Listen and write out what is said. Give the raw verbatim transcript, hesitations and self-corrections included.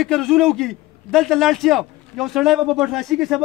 قرضونه وکړي، دلته لاړ شي، یو سړی به په بټراسي کې سبا.